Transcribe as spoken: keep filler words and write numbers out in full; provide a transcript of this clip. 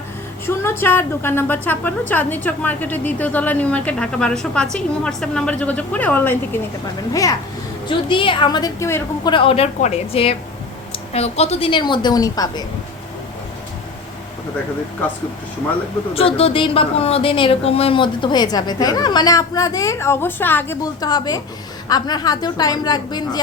শূন্য চার, দোকান নাম্বার ছাপ্পান্ন, চাঁদনি চক মার্কেটের দ্বিতীয় তলা, নিউ মার্কেট, ঢাকা বারোশো পাঁচে। ইমো হোয়াটসঅ্যাপ নাম্বারে যোগাযোগ করে অনলাইন থেকে নিতে পারবেন। ভাইয়া, যদি আমাদের কেউ এরকম করে অর্ডার করে যে কতদিনের মধ্যে উনি পাবে? ওটা দেখা যায় কাজ করতে সময় লাগবে তো। চোদ্দ দিন বা পনেরো দিন এরকমের মধ্যে তো হয়ে যাবে, তাই না? মানে আপনাদের অবশ্যই আগে বলতে হবে, আপনার হাতেও টাইম রাখবেন যে।